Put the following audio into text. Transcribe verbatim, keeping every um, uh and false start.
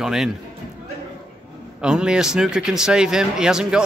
Gone in. Only a snooker can save him. He hasn't got.